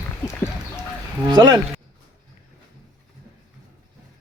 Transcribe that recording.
চলেন।